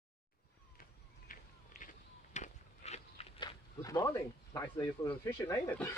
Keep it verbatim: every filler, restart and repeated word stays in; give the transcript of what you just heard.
Good morning. Nice day for fishing, ain't it?